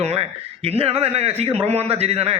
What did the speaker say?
எங்கே நடந்தால் என்னங்க, சீக்கிரம் ப்ரோமோ வந்தால் சரி தானே.